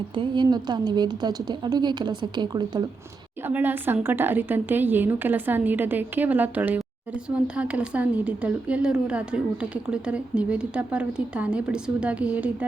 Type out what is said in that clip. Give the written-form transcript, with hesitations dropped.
ಎನ್ನುತ್ತಾ ನಿವೇದಿತಾ ಜೊತೆ ಅಡುಗೆ ಕೆಲಸಕ್ಕೆ ಕುಳಿತಳು. ಅವಳ ಸಂಕಟ ಅರಿತಂತೆ ಏನೂ ಕೆಲಸ ನೀಡದೆ ಕೇವಲ ತೊಳೆಯುವ ಒರೆಸುವಂತಹ ಕೆಲಸ ನೀಡಿದ್ದಳು. ಎಲ್ಲರೂ ರಾತ್ರಿ ಊಟಕ್ಕೆ ಕುಳಿತರೆ ನಿವೇದಿತಾ ಪಾರ್ವತಿ ತಾನೇ ಬಡಿಸುವುದಾಗಿ ಹೇಳಿದ್ದಾರೆ.